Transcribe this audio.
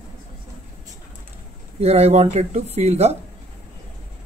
Here I wanted to feel the